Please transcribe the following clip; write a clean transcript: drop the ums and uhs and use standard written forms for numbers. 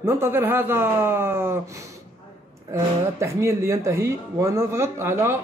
ننتظر هذا التحميل لينتهي ونضغط على.